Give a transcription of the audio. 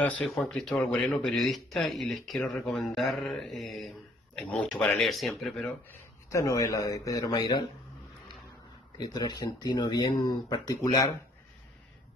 Soy Juan Cristóbal Guarello, periodista, y les quiero recomendar, hay mucho para leer siempre, pero esta novela de Pedro Mairal, escritor argentino bien particular.